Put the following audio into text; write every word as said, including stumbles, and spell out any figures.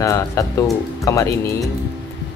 Nah, satu kamar ini.